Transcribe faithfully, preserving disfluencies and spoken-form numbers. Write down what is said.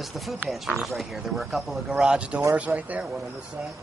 The food pantry was right here. There were a couple of garage doors right there, one on this side.